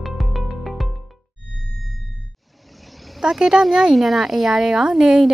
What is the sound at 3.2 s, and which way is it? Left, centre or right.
A woman's voice, centre.